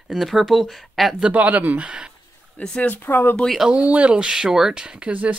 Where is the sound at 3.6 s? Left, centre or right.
Centre.